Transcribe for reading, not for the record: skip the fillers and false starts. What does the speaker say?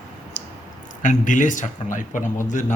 And delay start பண்ணலாம். இப்போ நம்ம வந்து